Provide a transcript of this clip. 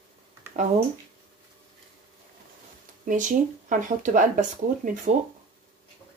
اهو. ماشي، هنحط بقى البسكوت من فوق.